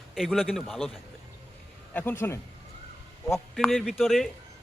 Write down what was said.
এগুলো কিন্তু ভালো থাকবে। এখন শোনেন, অকটেনের ভিতরে